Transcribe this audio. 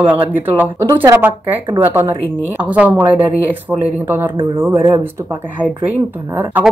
Banget gitu loh. Untuk cara pakai kedua toner ini, aku selalu mulai dari exfoliating toner dulu, baru habis itu pakai hydrating toner. Aku